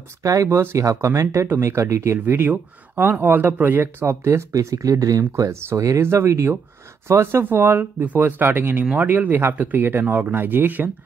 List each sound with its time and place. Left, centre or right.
0.2 s speech: right
3.8 s speech: right